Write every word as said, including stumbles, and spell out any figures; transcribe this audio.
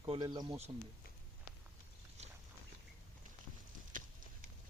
पिकवलेला मोसंबी.